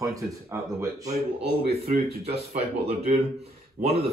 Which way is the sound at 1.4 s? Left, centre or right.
Right.